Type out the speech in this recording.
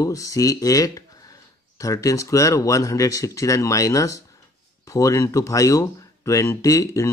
C 8, 13 square 169 minus 4 into 5 20.